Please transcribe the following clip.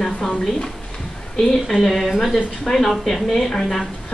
Assemblée. Et le mode de scrutin donc, permet un arbitrage.